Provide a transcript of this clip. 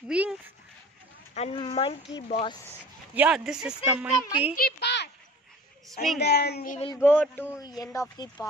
Wings. And monkey bars. Yeah, this is the monkey swing. And then we will go to end of the park.